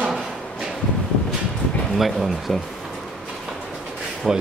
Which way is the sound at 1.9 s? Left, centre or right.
Centre.